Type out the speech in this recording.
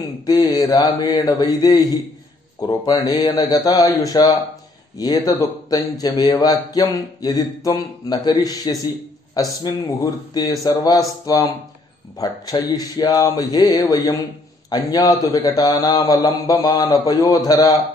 తే రామేణ వైదేహి కృపణేన గతాయుష ఏతదుక్తంచ మే వాక్యం యది త్వం న కరిష్యసి అస్మిన్ ముహూర్తే సర్వాస్త్వాం భక్షయిష్యామహే వయం అన్యాతు వికటానామలంబమానపయోధర.